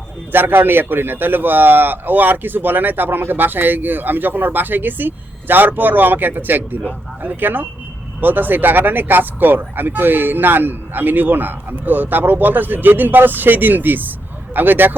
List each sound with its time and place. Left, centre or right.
0.3 s a man's voice: right